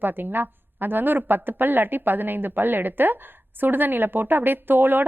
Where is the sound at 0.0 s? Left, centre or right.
Right.